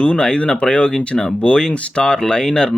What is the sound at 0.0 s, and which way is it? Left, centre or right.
Speech, left.